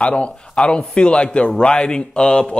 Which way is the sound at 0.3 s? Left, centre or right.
Left.